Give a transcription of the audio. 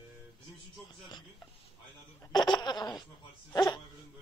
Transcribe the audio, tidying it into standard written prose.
Bizim için çok güzel bir gün. Aylardır bugün Yarışma Partisi Survivor'ın.